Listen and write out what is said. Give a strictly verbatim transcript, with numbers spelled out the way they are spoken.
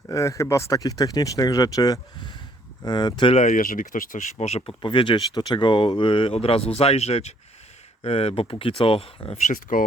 Chyba z takich technicznych rzeczy tyle. Jeżeli ktoś coś może podpowiedzieć, do czego od razu zajrzeć, bo póki co wszystko.